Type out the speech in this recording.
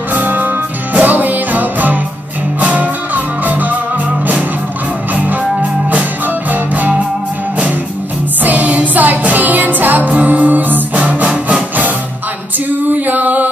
Growing up. Since I can't have booze, I'm too young.